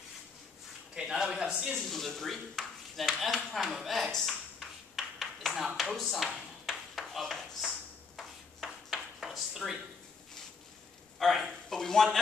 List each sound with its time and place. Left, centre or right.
0.9 s a man's voice: centre
1.7 s speech: centre
8.2 s a sound: centre
11.1 s speech: centre